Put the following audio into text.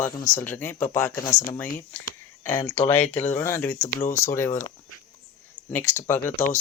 பார்க்கணும்னு சொல்லியிருக்கேன். இப்போ பார்க்க நான் சொன்ன மாதிரி 970 ரூபா அண்ட் வித் ப்ளவுஸோடய வரும். நெக்ஸ்ட் பார்க்குறது.